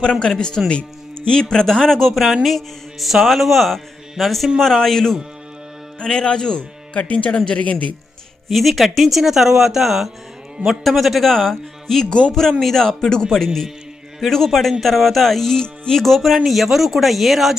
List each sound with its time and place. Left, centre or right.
0.0 s a man's voice: left; by 2.3 s centre
2.4 s mantra: centre
3.1 s a man's voice: centre; by 6.7 s left
7.1 s speech: left
8.4 s speech: centre